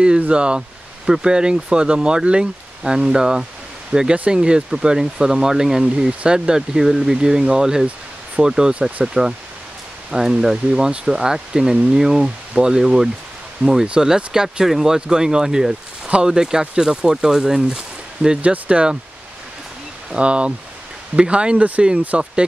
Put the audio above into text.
Is preparing for the modeling, and we are guessing he is preparing for the modeling, and he said that he will be giving all his photos, etc. And he wants to act in a new Bollywood movie. So let's capture him, what's going on here, how they capture the photos, and they just behind the scenes of